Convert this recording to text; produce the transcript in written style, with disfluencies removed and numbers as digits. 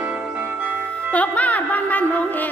ตกมาฮอดบ้านบ้านดงเอ